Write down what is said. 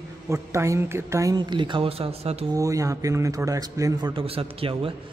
और टाइम लिखा हुआ साथ साथ वो यहाँ पे उन्होंने थोड़ा एक्सप्लेन फोटो के साथ किया हुआ है।